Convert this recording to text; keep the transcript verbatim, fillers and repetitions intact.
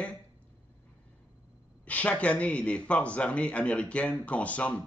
Chaque année, les forces armées américaines consomment.